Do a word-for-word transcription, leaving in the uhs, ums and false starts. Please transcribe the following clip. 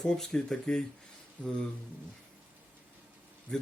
Такий.